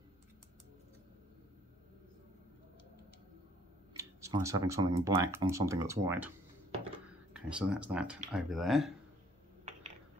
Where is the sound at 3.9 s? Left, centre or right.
Centre.